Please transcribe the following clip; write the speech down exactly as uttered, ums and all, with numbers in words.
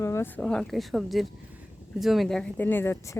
বাবা সোহাকে সবজির জমি দেখাইতে নিয়ে যাচ্ছে।